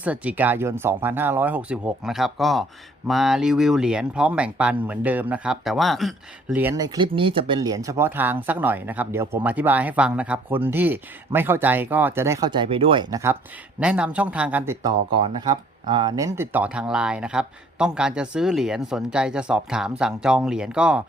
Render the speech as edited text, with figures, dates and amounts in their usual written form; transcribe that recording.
ศจิกายน 2566 นะครับ ก็มารีวิวเหรียญพร้อมแบ่งปันเหมือนเดิมนะครับ แต่ว่า เหรียญในคลิปนี้จะเป็นเหรียญเฉพาะทางสักหน่อยนะครับ เดี๋ยวผมอธิบายให้ฟังนะครับ คนที่ไม่เข้าใจก็จะได้เข้าใจไปด้วยนะครับ แนะนำช่องทางการติดต่อก่อนนะครับเน้นติดต่อทางไลน์นะครับ ต้องการจะซื้อเหรียญสนใจจะสอบถามสั่งจองเหรียญก็